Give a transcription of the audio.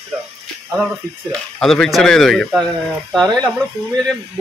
അതവിടെ ഫിക്സ്ഡ്. അത് ഫിക്സഡ് ചെയ്ത് വെക്കും. തറയിൽ നമ്മൾ ഭൂമിയിലെ.